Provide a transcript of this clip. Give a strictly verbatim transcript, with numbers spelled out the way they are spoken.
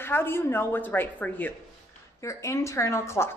How do you know what's right for you? Your internal clock.